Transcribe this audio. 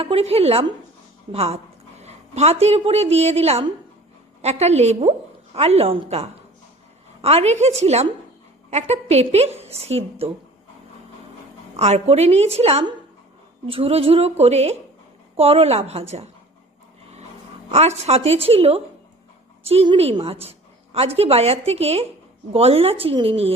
করে ফেললাম ভাত। ভাতের উপরে দিয়ে দিলাম একটা লেবু আর লঙ্কা, আর রেখেছিলাম একটা পেঁপে সিদ্ধ, আর করে নিয়েছিলাম ঝুরো ঝুরো করে করলা ভাজা, আর সাথে ছিল চিংড়ি মাছ। আজকে বাজার থেকে গলদা চিংড়ি নিয়ে।